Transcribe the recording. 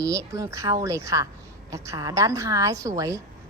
เพิ่งเข้าเลยค่ะนะคะ ด้านท้ายสวย